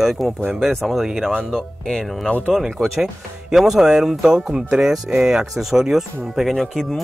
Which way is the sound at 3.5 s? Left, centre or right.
Centre.